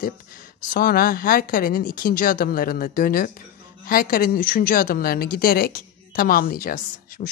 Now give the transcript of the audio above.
Sonra her karenin ikinci adımlarını dönüp her karenin üçüncü adımlarını giderek tamamlayacağız. Şimdi